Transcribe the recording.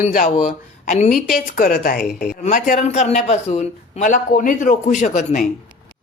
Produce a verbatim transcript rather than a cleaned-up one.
जावं आणि मी तेच करत आहे. धर्माचरण करण्यापासून मला कोणीच रोखू शकत नाही.